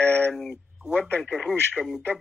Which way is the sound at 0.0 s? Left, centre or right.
Left.